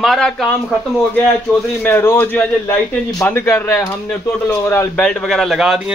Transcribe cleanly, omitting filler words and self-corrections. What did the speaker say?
हमारा काम खत्म हो गया है। चौधरी महरोज जो है ये लाइटें जी बंद कर रहे हैं। हमने total overall belt वगैरह लगा दिए।